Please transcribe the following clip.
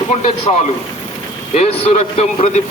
ఒప్పుకుంటే చాలు. యేసు రక్తం ప్రతి.